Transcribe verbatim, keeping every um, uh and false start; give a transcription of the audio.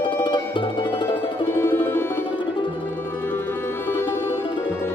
(no speech)